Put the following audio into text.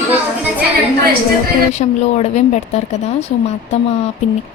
గృహప్రవేశంలో ఒడవేం పెడతారు కదా, సో మా అత్త మా పిన్ని.